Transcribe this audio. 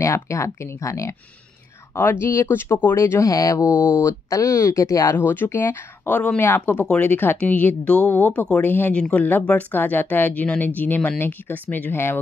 आपके हाथ के नहीं खाने हैं। और जी ये कुछ पकोड़े जो हैं वो तल के तैयार हो चुके हैं और वो मैं आपको पकोड़े दिखाती हूँ। ये दो वो पकोड़े हैं जिनको लव बर्ड्स कहा जाता है, जिन्होंने जीने मरने की कस्में जो हैं वो।